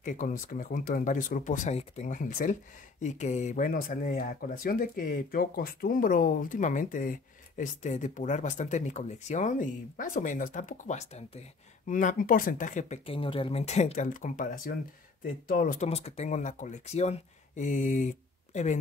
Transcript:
Que con los que me junto en varios grupos ahí que tengo en el cel, y que bueno, sale a colación de que yo acostumbro últimamente depurar bastante mi colección, y más o menos, tampoco bastante, un porcentaje pequeño realmente en comparación de todos los tomos que tengo en la colección. He